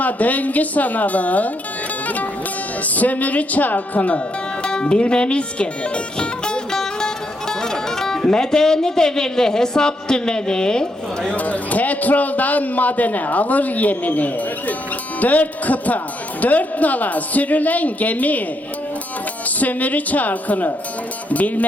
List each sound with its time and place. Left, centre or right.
0.0 s a man's voice: left
2.8 s a man's voice: left
4.6 s speech: centre
11.3 s a man's voice: left
19.5 s a man's voice: left